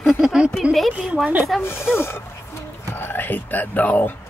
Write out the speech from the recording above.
Puppy baby wants some soup. I hate that doll.